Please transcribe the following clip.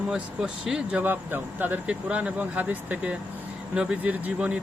মর্মস্পর্শী জবাব দাও। তাদেরকে কোরআন এবং হাদিস থেকে, নবীজির জীবনী।